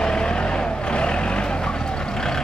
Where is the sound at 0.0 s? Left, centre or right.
Left.